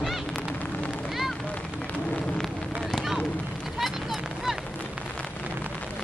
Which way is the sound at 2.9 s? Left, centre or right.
Centre.